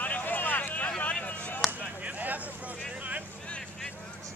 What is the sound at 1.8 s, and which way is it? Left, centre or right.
Vehicle, right.